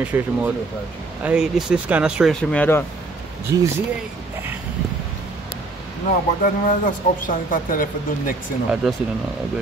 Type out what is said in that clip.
Administration mode. This is kind of strange to me. I don't. GZA. No, but that was just option to tell you to do next, you know. I just, you know.